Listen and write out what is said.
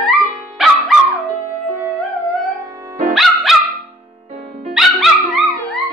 (no speech)